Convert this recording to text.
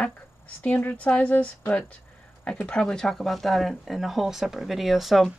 standard sizes, but I could probably talk about that in a whole separate video. So.